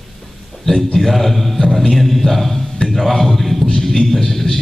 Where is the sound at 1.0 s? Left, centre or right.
Centre.